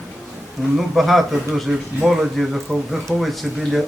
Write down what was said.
Ну, багато дуже молоді виховується біля.